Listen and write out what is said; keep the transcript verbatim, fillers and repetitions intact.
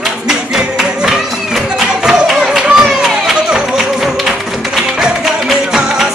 Mi piel. Pero con ella me